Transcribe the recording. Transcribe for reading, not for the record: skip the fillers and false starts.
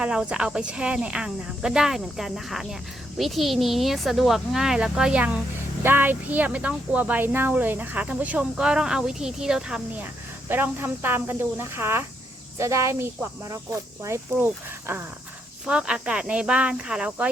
เราจะเอาไปแช่ในอ่างน้ำก็ได้เหมือนกันนะคะเนี่ยวิธีนี้เนี่ยสะดวกง่ายแล้วก็ยังได้เพียบไม่ต้องกลัวใบเน่าเลยนะคะท่านผู้ชมก็ลองเอาวิธีที่เราทำเนี่ยไปลองทำตามกันดูนะคะ จะได้มีกวักมรกตไว้ปลูก ฟอกอากาศในบ้านค่ะแล้วก็